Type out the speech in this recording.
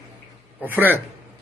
Mon frère.